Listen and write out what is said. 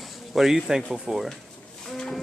What are you thankful for?